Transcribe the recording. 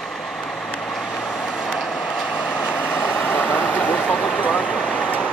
Falta de água.